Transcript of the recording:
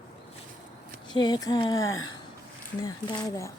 โอเคค่ะ เนี่ยได้แล้ว